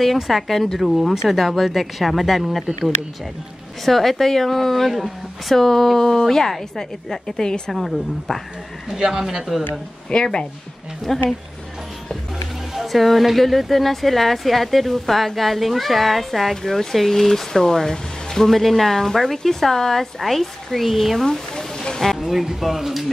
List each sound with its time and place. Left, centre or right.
0.0 s speech: centre
3.8 s speech: centre
7.4 s speech: left
7.7 s speech: centre
8.9 s speech: centre
10.1 s speech: left
11.1 s speech: centre
12.8 s speech: centre
20.2 s speech: centre
21.2 s speech: centre
22.2 s speech: centre